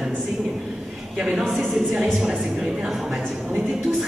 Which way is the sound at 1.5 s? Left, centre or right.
Centre.